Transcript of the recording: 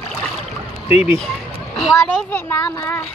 Phoebe. What is it, Mama?